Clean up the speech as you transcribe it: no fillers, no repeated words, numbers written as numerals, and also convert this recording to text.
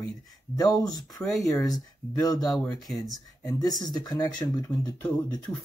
Those prayers build our kids. And this is the connection between the two.